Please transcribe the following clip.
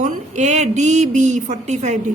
ADB 45 degree.